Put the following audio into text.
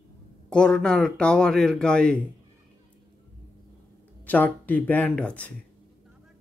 Corner টাওয়ারের গায়ে চারটি ব্যান্ড আছে।